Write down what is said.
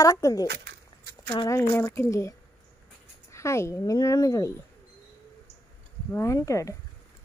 ഇറക്കില്ലേ, കാണാൻ ഇറക്കില്ലേ. Hi, Minnal Murali wanted.